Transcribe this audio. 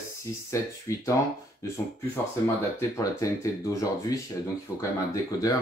6, 7, 8 ans ne sont plus forcément adaptés pour la TNT d'aujourd'hui, donc il faut quand même un décodeur.